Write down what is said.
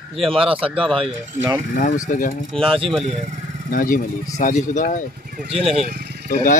जी हमारा सग्गा भाई है। नाम उसका क्या है? नाजिम अली है। नाजिम अली। शादीशुदा है? जी नहीं। तो।